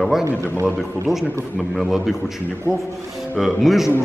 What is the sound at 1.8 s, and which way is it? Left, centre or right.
Speech, centre.